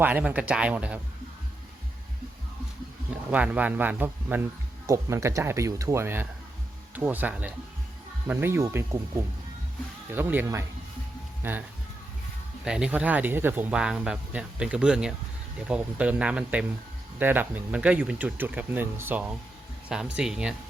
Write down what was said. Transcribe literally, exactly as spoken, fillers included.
หว่านเนี่ยมันกระจายหมดเลยครับ เนี่ยหว่านหว่านหว่านเพราะมันกบมันกระจายไปอยู่ทั่วไหมฮะ ทั่วสระเลย มันไม่อยู่เป็นกลุ่มๆ เดี๋ยวต้องเรียงใหม่ นะ แต่อันนี้เขาท่าดีถ้าเกิดผมวางแบบเนี่ยเป็นกระเบื้องเงี้ย เดี๋ยวพอผมเติมน้ำมันเต็มได้ระดับหนึ่ง มันก็อยู่เป็นจุดๆครับหนึ่งสองสามสี่เงี้ย